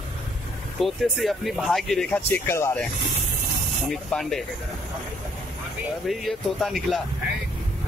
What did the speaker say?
तोते से अपनी भाग्य रेखा चेक करवा रहे हैं अमित पांडे। अभी ये तोता निकला।